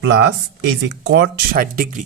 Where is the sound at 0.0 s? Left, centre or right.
Right.